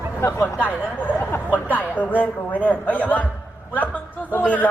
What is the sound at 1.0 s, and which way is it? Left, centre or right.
Speech, left.